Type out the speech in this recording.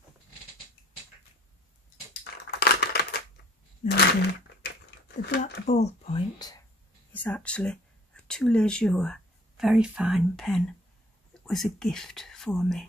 Now the black ballpoint is actually a Tous les Jours very fine pen that was a gift for me.